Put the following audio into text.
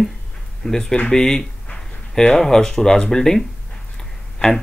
This will be here Harsh to Raj building, and